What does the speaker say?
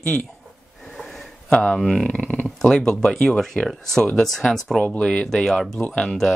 E, labeled by E over here. So that's hence probably they are blue and